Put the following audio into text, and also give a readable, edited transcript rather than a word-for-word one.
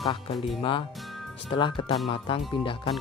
Langkah kelima, setelah ketan matang, pindahkan